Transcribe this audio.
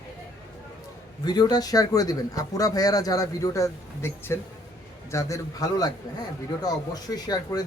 ভিডিওটা শেয়ার করে দিবেন আপুরা ভাইয়ারা যারা ভিডিওটা দেখছেন, যাদের ভালো লাগবে, হ্যাঁ, ভিডিওটা অবশ্যই শেয়ার করে।